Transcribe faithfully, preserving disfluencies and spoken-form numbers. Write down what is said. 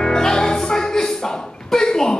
Okay, let's make this the big one.